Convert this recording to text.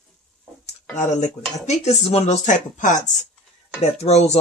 A lot of liquid. I think this is one of those type of pots that throws